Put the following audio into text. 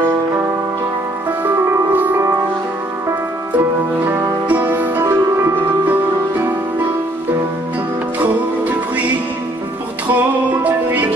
Trop de bruit pour trop de nuits.